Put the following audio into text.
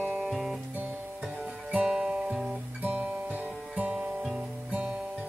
(no speech)